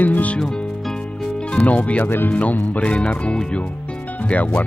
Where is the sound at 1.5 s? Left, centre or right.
Left.